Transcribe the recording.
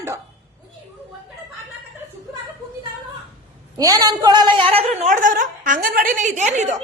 ಏನ್ ಅನ್ಕೊಳಲ್ಲ ಯಾರಾದ್ರೂ ನೋಡ್ದವ್ರು? ಅಂಗನವಾಡಿನೇ ಇದೇನಿದು?